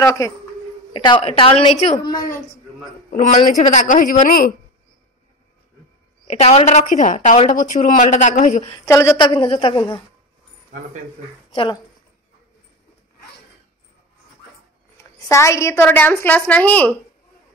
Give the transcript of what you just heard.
ରଖେ। ଟାୱଲ ନେଇଛୁ? ରୁମାଲ ନେଇଛୁ, ଦାଗ ହେଇଯିବନି? ଏ ଟାୱଲଟା ରଖିଥା, ଟାୱଲଟା ପୋଛିବୁ, ରୁମାଲଟା ଦାଗ ହେଇଯିବ। ଚାଲ, ଜୋତା ପିନ୍ଧ, ଜୋତା ପିନ୍ଧ, ଚାଲ। ସାଇ, ଇଏ ତୋର ଡ୍ୟାନ୍ସ କ୍ଲାସ ନାହିଁ?